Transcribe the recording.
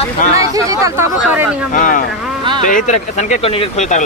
नहीं जीतल तबो करेनी हम। हाँ, तो यही तरह सनके कैंडिडेट खोजता।